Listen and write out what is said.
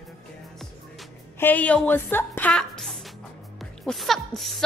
Hey yo, what's up, Pops? What's up?